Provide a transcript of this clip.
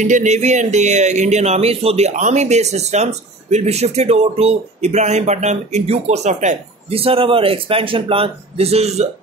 Indian Navy and the Indian Army. So the Army-based systems will be shifted over to Ibrahimpatnam in due course of time. These are our expansion plans. This is